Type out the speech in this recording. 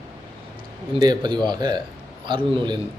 இன்றைய பதிவாக அருள் நூலின்